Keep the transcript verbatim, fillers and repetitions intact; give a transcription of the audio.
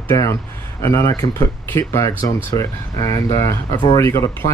Down, and then I can put kit bags onto it, and uh, I've already got a plan.